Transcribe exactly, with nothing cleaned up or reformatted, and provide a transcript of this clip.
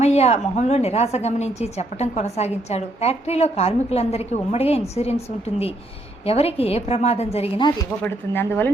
రామయ్య మొహంలో నిరాశ గమనించి చెప్పటం కొనసాగించాడు. ఫ్యాక్టరీలో కార్మికులందరికీ ఉమ్మడిగా ఇన్సూరెన్స్ ఉంటుంది. ఎవరికి ఏ ప్రమాదం జరిగినా అది ఇవ్వబడుతుంది. అందువల్ల.